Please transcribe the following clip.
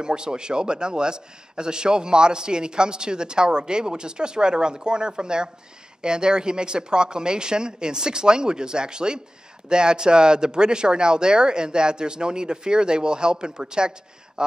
More so a show, but nonetheless, as a show of modesty. And he comes to the Tower of David, which is just right around the corner from there. And there he makes a proclamation in 6 languages, actually, that the British are now there and that there's no need to fear. They will help and protect.